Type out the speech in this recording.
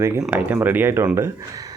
Item ready ആയിട്ടുണ്ട്.